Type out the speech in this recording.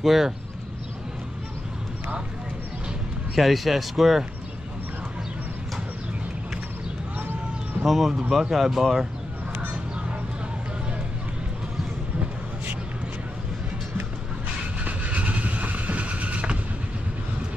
Square. Caddyshack Square. Home of the Buckeye Bar.